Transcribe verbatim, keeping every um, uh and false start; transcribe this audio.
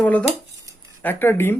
বলো তো? একটা ডিম।